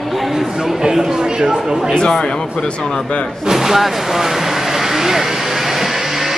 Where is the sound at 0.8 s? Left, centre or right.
Centre.